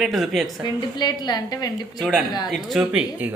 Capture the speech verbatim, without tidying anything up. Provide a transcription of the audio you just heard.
Plate చూపి ఒకసారి. వెండి ప్లేట్లు అంటే వెండి ప్లేట్లు కాదు. చూడండి, ఇటు చూపి ఇగో.